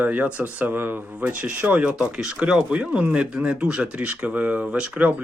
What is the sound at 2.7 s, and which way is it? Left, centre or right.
Speech, right.